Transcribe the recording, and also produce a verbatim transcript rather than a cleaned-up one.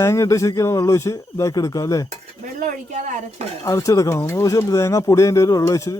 തേങ്ങ ഇട്ട് ശരിക്കും വെള്ളം ഒഴിച്ച് ഇതാക്കി എടുക്കാം അല്ലേ? വെള്ളം ഒഴിക്കാതെ അരച്ചെടുക്കണം. അരച്ചെടുക്കണം നമ്മൾ. പക്ഷേ തേങ്ങ പൊടി അതിന്റെ ഒരു വെള്ളം ഒഴിച്ച്.